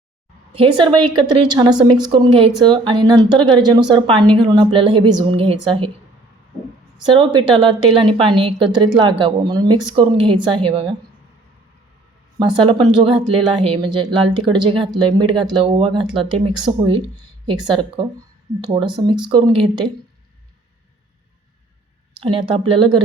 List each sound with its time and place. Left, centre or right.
0.5 s speech: right
7.0 s speech: centre
12.4 s speech: centre
22.2 s speech: right